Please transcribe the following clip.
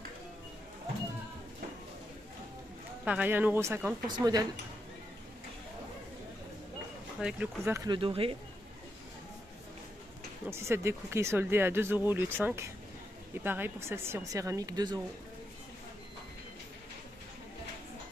Pareil, 1,50 € pour ce modèle. Avec le couvercle doré. Aussi cette déco qui est soldée à 2 € au lieu de 5. Et pareil pour celle-ci en céramique, 2 €.